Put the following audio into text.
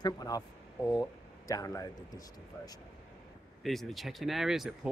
Print one off or download the digital version. These are the check-in areas at